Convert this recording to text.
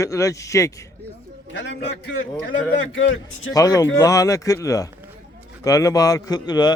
40 lira çiçek. Kelemler 40, kelemler 40, çiçekler 40. Pardon, lahana 40 lira. Karnabahar 40 lira.